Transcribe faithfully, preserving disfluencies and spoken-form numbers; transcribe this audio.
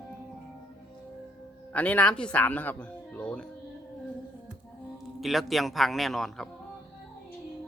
อันนี้น้ำที่สามนะครับโหลเนี่ย กินแล้วเตียงพังแน่นอนครับ